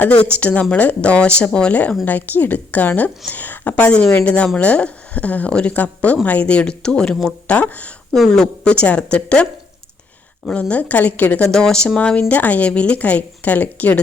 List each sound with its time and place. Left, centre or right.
0.0 s a woman's voice: left
8.1 s speech: centre
10.5 s a woman's voice: centre
11.4 s a woman's voice: centre